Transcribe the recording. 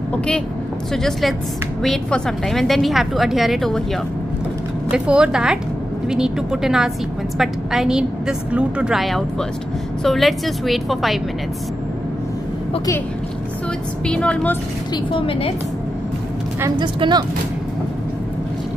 Okay, so just let's wait for some time, and then we have to adhere it over here. Before that, we need to put in our sequins, but I need this glue to dry out first. So let's just wait for 5 minutes. Okay, so it's been almost 3-4 minutes. I'm just gonna